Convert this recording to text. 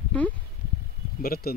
ಬರುತ್ತೆ.